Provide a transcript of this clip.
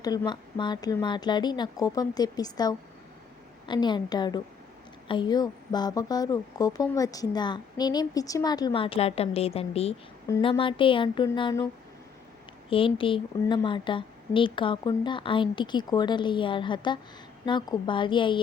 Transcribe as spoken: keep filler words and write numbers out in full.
మాటలు మాట్లాడి నాకు కోపం తెప్పిస్తావు అని అంటాడు. అయ్యో బావగారు, కోపం వచ్చిందా? నేనేం పిచ్చి మాటలు మాట్లాడటం లేదండి, ఉన్నమాటే అంటున్నాను. ఏంటి ఉన్నమాట? నీకు కాకుండా ఆ ఇంటికి కోడలయ్యే అర్హత నాకు భార్య అయ్యే.